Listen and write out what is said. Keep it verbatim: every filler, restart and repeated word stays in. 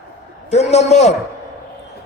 তিন নম্বর।